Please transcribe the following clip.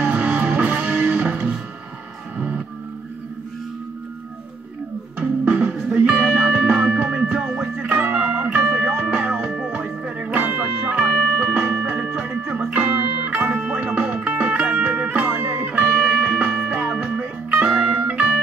The year 99 coming, don't waste your time. I'm just a young metal boy, spitting rhymes I shine. The pain's penetrating to my spine, unexplainable, it can't be defined. They hating me, stabbing me, playing me.